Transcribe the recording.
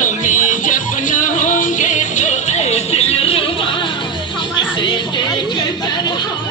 में जब न होंगे तो ऐ दिलरुबा, किसे देख कर।